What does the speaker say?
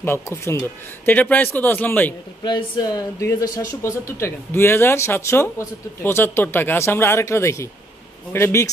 বাহ, খুব সুন্দর। তো এটা প্রাইস কত আসলাম ভাই? এটার প্রাইস 2775 টাকা। 2775 টাকা। আচ্ছা, আমরা আরেকটা দেখি। এটা বিগ।